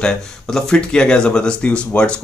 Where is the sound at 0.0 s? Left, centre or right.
Centre.